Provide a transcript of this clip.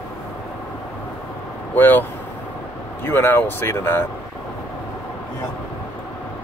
Well, you and I will see tonight. Yeah.